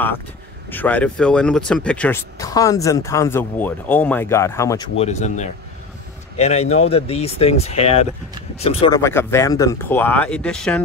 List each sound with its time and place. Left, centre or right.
0.7 s speech: centre